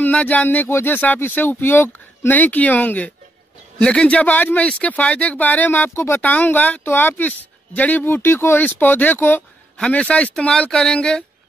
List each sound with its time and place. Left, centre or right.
0.0 s speech: left
0.7 s speech: left
3.8 s speech: left
6.2 s speech: left
8.1 s speech: left
9.8 s speech: left
10.7 s speech: centre